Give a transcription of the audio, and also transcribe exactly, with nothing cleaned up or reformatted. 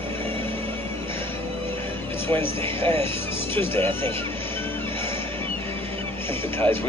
It's Wednesday. Uh, it's Tuesday, I think. I think the tide's.